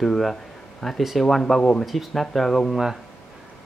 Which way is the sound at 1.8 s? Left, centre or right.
Centre.